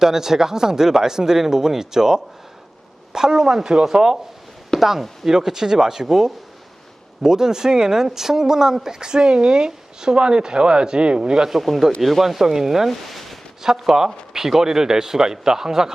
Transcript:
일단은 제가 항상 늘 말씀드리는 부분이 있죠. 팔로만 들어서 땅 이렇게 치지 마시고 모든 스윙에는 충분한 백스윙이 수반이 되어야지 우리가 조금 더 일관성 있는 샷과 비거리를 낼 수가 있다. 항상.